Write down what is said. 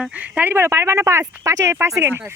তাড়াতাড়ি বলো, পারবা না? 5 সেকেন্ড।